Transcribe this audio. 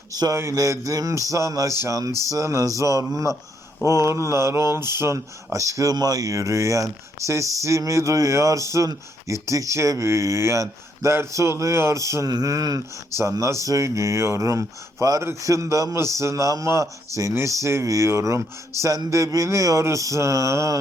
Söyledim sana şansını zorla. Uğurlar olsun aşkıma yürüyen, sesimi duyuyorsun, gittikçe büyüyen dert oluyorsun. Sana söylüyorum, farkında mısın ama seni seviyorum, sen de biliyorsun.